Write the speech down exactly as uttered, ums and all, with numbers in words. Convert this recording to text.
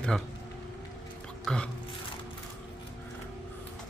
था पक्का।